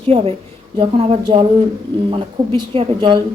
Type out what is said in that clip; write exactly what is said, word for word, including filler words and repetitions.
হবে, যখন আবার জল মানে খুব বৃষ্টি হবে, জল।